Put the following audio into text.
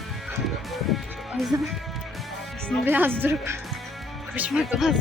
O yüzden şimdi biraz durup koşmak lazım.